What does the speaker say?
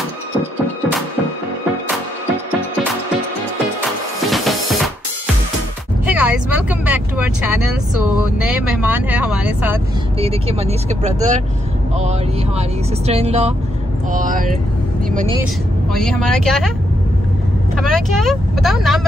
Hey guys, welcome back to our channel. So नए मेहमान हैं हमारे साथ। ये देखिए मनीष के ब्रदर और ये हमारी sister in law और ये मनीष और ये हमारा क्या है, हमारा क्या है बताओ, नाम।